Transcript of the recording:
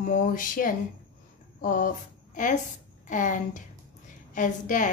Motion of S and S dash.